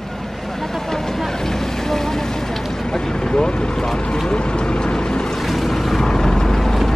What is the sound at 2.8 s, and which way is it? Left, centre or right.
Vehicle, centre.